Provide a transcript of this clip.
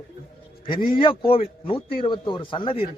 பெரிய கோவில், 121 சன்னதி இருக்கு.